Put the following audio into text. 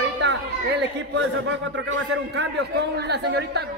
Ahorita el equipo de Salvador 4K va a hacer un cambio con la señorita.